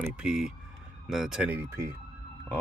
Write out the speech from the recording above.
20p, and then the 1080p.